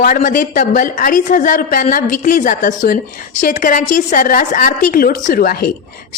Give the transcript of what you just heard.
वॉर्डमध्ये तब्बल 2500 रुपयांना विकली जात असून शेतकऱ्यांची सर्रास आर्थिक लूट सुरू आहे.